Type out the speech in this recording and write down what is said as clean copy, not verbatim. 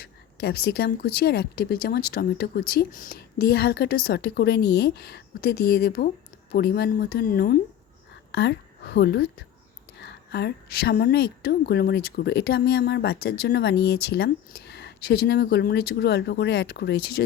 Capsicum কুচি আর 1 table চামচ tomato কুচি দিয়ে হালকা একটু সটে করে নিয়ে ওতে দিয়ে দেব পরিমাণ মতো নুন আর হলুদ আর সামান্য একটু গোলমরিচ গুঁড়ো। এটা আমি আমার বাচ্চার জন্য বানিয়েছিলাম, সেজন্য আমি গোলমরিচ গুঁড়ো অল্প করে অ্যাড করেছি।